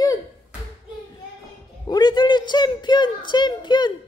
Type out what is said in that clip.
우리 둘리 챔피언, 챔피언.